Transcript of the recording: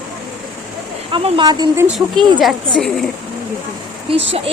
আমার মা দিন দিন শুকিয়ে যাচ্ছে।